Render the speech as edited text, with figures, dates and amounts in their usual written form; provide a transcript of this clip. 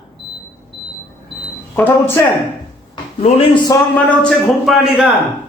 কথা বুঝছেন? লুলিং সং মানে হচ্ছে ঘুম পাড়ানি গান।